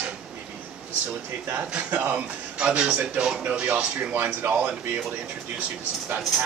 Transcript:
To maybe facilitate that. Others that don't know the Austrian wines at all, and to be able to introduce you to some fantastic